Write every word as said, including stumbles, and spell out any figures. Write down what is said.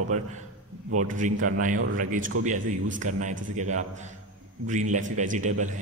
Proper water drink करना है और रगेज को भी ऐसे यूज़ करना है, जैसे कि अगर आप ग्रीन लेफी वेजिटेबल है।